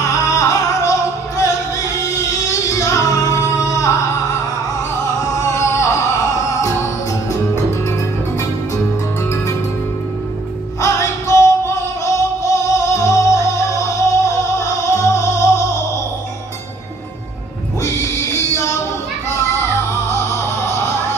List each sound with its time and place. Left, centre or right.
0.0 s music: left
2.5 s music: left
5.0 s music: left
10.8 s music: left
17.8 s music: left